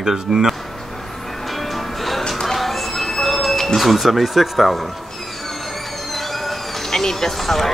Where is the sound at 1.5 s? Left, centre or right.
Centre.